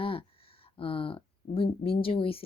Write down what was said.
민중의.